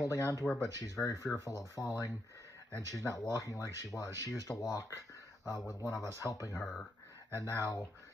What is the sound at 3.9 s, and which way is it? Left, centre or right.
Speech, centre.